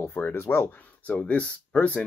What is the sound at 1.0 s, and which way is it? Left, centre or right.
Speech, left.